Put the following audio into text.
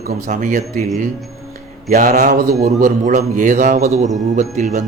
சமயத்தில் யாராவது ஒருவர் மூலம் ஏதாவது ஒரு ரூபத்தில் வந்து.